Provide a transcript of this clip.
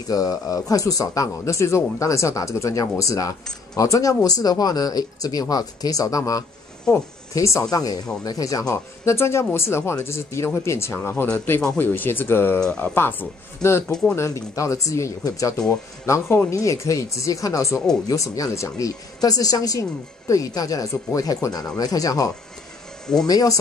个快速扫荡哦。那所以说我们当然是要打这个专家模式啦。好，专家模式的话呢，这边的话可以扫荡吗？哦，可以扫荡哎，哈，我们来看一下哈。那专家模式的话呢，就是敌人会变强，然后呢，对方会有一些这个buff。那不过呢，领到的资源也会比较多。然后你也可以直接看到说，哦，有什么样的奖励。但是相信对于大家来说不会太困难了。我们来看一下哈，我没有扫。